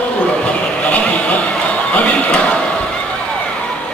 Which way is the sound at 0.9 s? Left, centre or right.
Left.